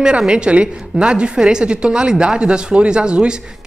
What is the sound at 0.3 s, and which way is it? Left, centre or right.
A woman's voice, right.